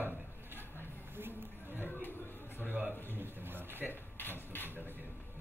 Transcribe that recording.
んで、はい、それは見に来てもらって感じ取っていただければ。